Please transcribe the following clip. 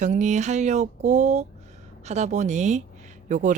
정리하려고 하다 보니 요거를.